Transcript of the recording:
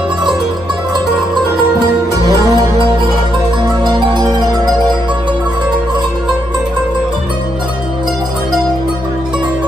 (no speech)